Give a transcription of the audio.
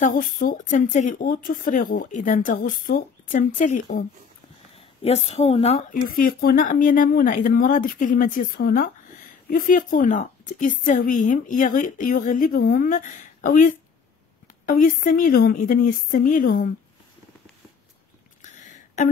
تغص، تمتلئ، تفرغ. إذا تغص، تمتلئ. يصحون، يفيقون أم ينامون؟ إذا مرادف كلمة يصحون يفيقون. يستهويهم، يغلبهم أو يستميلهم. إذا يستميلهم.